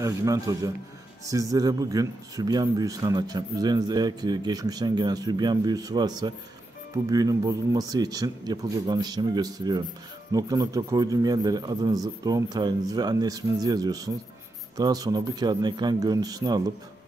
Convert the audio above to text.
Ercüment Hoca. Sizlere bugün sübyan büyüsünü anlatacağım. Üzerinizde eğer ki geçmişten gelen sübyan büyüsü varsa bu büyünün bozulması için yapılacak olan işlemi gösteriyorum. Nokta nokta koyduğum yerlere adınızı, doğum tarihinizi ve anne isminizi yazıyorsunuz. Daha sonra bu kağıdın ekran görüntüsünü alıp